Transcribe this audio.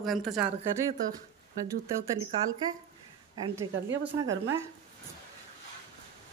इंतजार कर रही तो मैं जूते उते निकाल के एंट्री कर लिया बस ना घर में।